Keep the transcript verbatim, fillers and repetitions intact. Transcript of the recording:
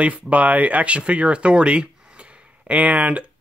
By Action Figure Authority, and